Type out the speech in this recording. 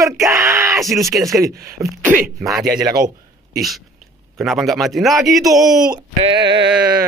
Kasih lu sekali sekali. Mati aja lah kau. Ih, kenapa nggak mati? Nah gitu.